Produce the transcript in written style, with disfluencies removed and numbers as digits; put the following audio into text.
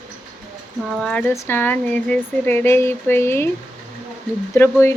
మా వాడు స్నానం చేసేసి రెడీ అయిపోయి నిద్రపోయి.